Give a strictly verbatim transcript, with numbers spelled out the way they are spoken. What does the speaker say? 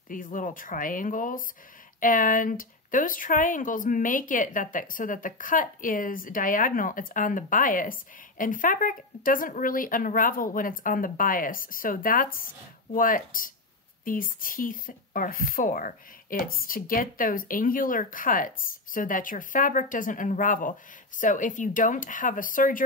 These little triangles, and those triangles make it that the, so that the cut is diagonal, it's on the bias, and fabric doesn't really unravel when it's on the bias. So that's what these teeth are for. It's to get those angular cuts so that your fabric doesn't unravel. So if you don't have a serger,